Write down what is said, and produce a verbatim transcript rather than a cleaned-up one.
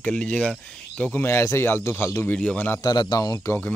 कर लीजिएगा, क्योंकि मैं ऐसे ही आलतू फालतू वीडियो बनाता रहता हूँ, क्योंकि।